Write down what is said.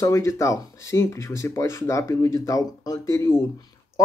Ao edital? Simples, você pode estudar pelo edital anterior.